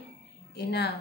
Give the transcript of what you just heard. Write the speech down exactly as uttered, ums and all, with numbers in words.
એના.